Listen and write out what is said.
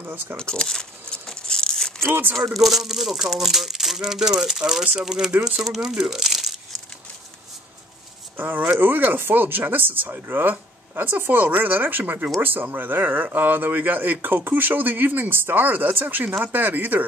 That's kind of cool. Oh, it's hard to go down the middle column, but we're going to do it. I said we're going to do it, so we're going to do it. Alright. Oh, we got a foil Genesis Hydra. That's a foil rare. That actually might be worth some right there. Then we got a Kokusho the Evening Star. That's actually not bad either.